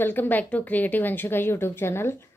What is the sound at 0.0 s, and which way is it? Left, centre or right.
A woman's voice, left.